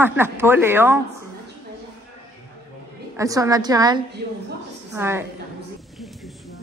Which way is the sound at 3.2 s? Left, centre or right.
Centre.